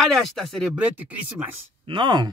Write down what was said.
Ali ashita celebrate Christmas? No.